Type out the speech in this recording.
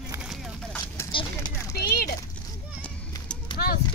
Speed. हाँ।